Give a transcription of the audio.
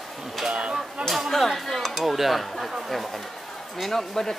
Udah. Oh, udah. Ayo makan. Minum.